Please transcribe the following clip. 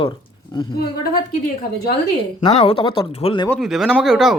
তুমি ওই কটা ভাত কি দিয়ে খাবে, জল দিয়ে? না না, ও তো আবার তোর ঝোল নেবো, তুমি দেবে না আমাকে ওটাও?